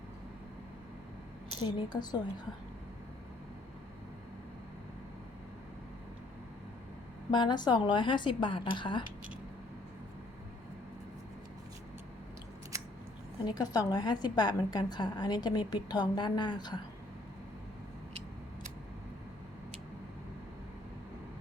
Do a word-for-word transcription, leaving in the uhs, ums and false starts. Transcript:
สีนี้ก็สวยค่ะ บานละสองร้อยห้าสิบบาทนะคะ อันนี้ก็สองร้อยห้าสิบบาทเหมือนกันค่ะ อันนี้จะมีปิดทองด้านหน้าค่ะ